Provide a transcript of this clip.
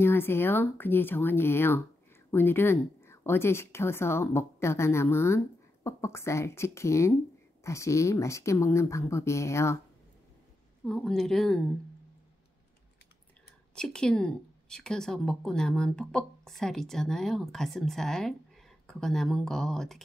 안녕하세요. 그녀의 정원이에요. 오늘은 어제 시켜서 먹다가 남은 뻑뻑살 치킨 다시 맛있게 먹는 방법이에요. 오늘은 치킨 시켜서 먹고 남은 뻑뻑살 있잖아요. 가슴살. 그거 남은 거 어떻게